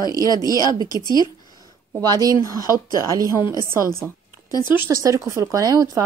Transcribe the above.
إلى دقيقة بالكتير، وبعدين هحط عليهم الصلصة. متنسوش تشتركوا في القناة وتفعلوا.